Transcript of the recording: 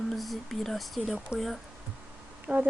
Bir rastgele koyak. Hadi.